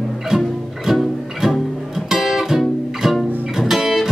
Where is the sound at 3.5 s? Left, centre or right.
Centre.